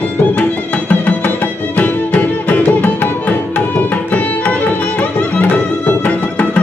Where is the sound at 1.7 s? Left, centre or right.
Left.